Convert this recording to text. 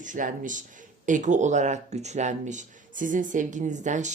Güçlenmiş, ego olarak güçlenmiş, sizin sevginizden.